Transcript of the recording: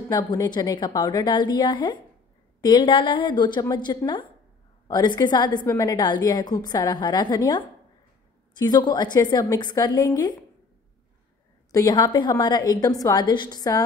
जितना भुने चने का पाउडर डाल दिया है, तेल डाला है 2 चम्मच जितना, और इसके साथ इसमें मैंने डाल दिया है खूब सारा हरा धनिया। चीज़ों को अच्छे से अब मिक्स कर लेंगे। तो यहाँ पे हमारा एकदम स्वादिष्ट सा